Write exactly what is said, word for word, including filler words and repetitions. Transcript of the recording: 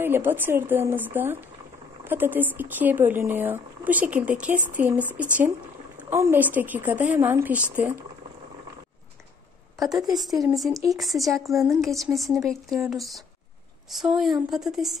Böyle batırdığımızda patates ikiye bölünüyor. Bu şekilde kestiğimiz için on beş dakikada hemen pişti. Patateslerimizin ilk sıcaklığının geçmesini bekliyoruz. Soğuyan patates